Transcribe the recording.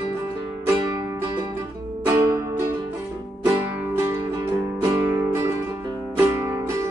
(no speech)